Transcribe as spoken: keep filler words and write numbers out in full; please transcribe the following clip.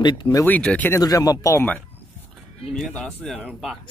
没没位置，天天都这样爆爆满。你明天早上四点钟半。